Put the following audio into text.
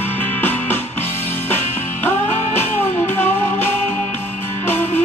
I wanna know.